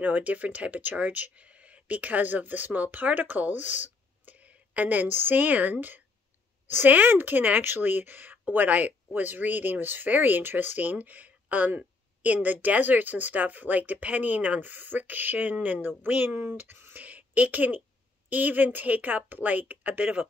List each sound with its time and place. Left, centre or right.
0.0 s speech: right
16.3 s speech: right
17.0 s speech: right